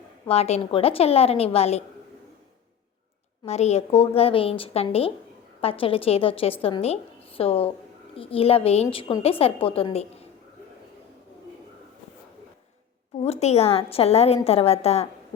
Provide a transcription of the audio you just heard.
వాటిని కూడా చల్లారనివ్వాలి. మరి ఎక్కువగా వేయించకండి, పచ్చడి చేదొచ్చేస్తుంది. సో ఇలా వేయించుకుంటే సరిపోతుంది. పూర్తిగా చల్లారిన తర్వాత.